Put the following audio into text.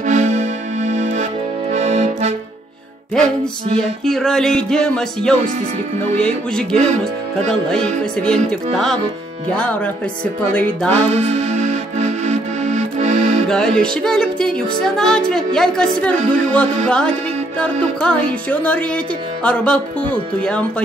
Pensija yra leidimas jaustis lyg naujai užgimus, kada laikas vien tik tavo, gera atsipalaidavus. Gali švilpti juk senatvė, jei kas svirduliuotų gatvėj, tartų ką iš jo norėti, arba pultų jam.